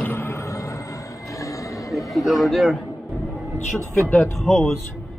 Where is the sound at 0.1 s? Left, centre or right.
Left.